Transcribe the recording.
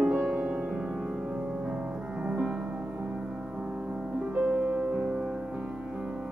(no speech)